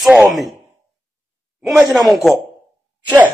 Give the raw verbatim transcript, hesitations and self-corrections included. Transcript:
Saw me. Mo mɛgyina mo nkɔ hwɛ.